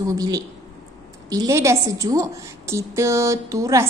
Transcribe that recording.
Bilik. Bila dah sejuk, kita turas.